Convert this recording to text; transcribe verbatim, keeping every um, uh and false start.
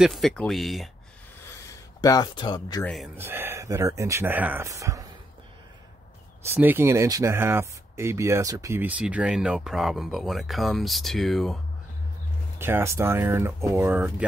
Specifically, bathtub drains that are inch and a half. Snaking an inch and a half A B S or P V C drain, no problem. But when it comes to cast iron or